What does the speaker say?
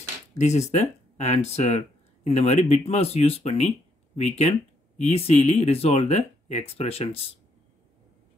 This is the answer. இந்த மாதிரி பிட்மாஸ் use பண்ணி we can easily resolve the expressions.